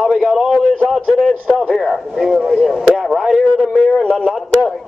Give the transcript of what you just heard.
We got all this odds and ends stuff here. Yeah, right here in the mirror, and not the.